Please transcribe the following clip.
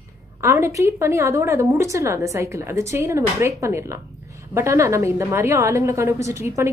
அவனை ட்ரீட் பண்ணி அதோட அதை முடிச்சிடலாம். அந்த சைக்கிள், அந்த செயினை நம்ம பிரேக் பண்ணிடலாம். பட் ஆனால் நம்ம இந்த மாதிரியே ஆளுங்களை கண்டுபிடிச்சி ட்ரீட் பண்ணி.